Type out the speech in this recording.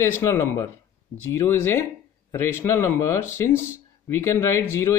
Rational number. 0 is a rational number. Since we can write 0